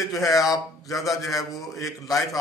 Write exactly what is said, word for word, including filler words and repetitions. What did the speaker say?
जो है आप ज़्यादा जो है वो एक लाइफ।